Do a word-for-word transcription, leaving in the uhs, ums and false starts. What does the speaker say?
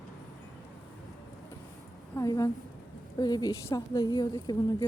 Hayvan öyle bir iştahla yiyordu ki bunu.